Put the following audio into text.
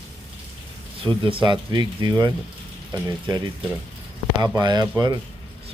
શુદ્ધ સાત્વિક જીવન અને ચરિત્ર, આ પાયા પર.